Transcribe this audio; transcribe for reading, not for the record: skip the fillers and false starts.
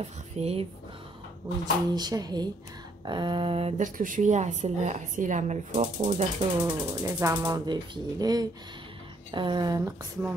خفيف ويجي شهي. درت له شوية عسل، عسيله من الفوق، ودرت له les amandes effilées. نقسمو.